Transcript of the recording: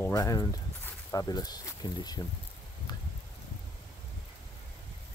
All round fabulous condition.